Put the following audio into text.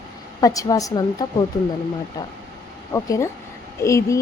పచ్చివాసన అంతా పోతుందన్నమాట. ఓకేనా? ఇది.